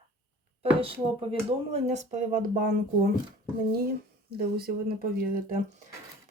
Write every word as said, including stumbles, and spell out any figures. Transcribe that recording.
Прийшло повідомлення з Приватбанку. Мені, друзі, ви не повірите.